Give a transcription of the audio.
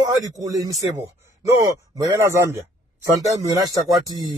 Alikula imisebo. No, mwe bena Zambia, sometimes mwilacita kwati.